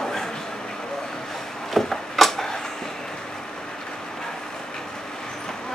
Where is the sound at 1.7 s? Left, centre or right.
Centre.